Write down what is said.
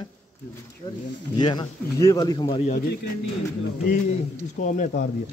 ये है ना, ये वाली हमारी आगे, ये इसको हमने उतार दिया।